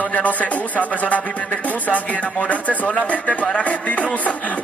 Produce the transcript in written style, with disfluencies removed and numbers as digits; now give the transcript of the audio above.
Ya no se usa, personas viven de excusas y enamorarse solamente para gente ilusa.